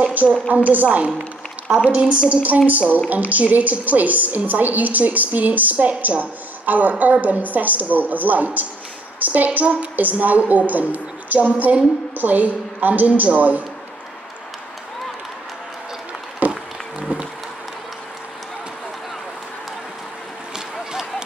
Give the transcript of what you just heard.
Architecture and Design, Aberdeen City Council and Curated Place invite you to experience Spectra, our urban festival of light. Spectra is now open. Jump in, play and enjoy.